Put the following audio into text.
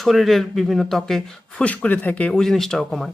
শরীরের বিভিন্ন ত্বকে ফুসকুড়ি থাকে ওই জিনিসটাও কমায়।